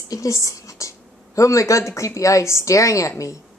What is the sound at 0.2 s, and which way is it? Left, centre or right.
Speech, left.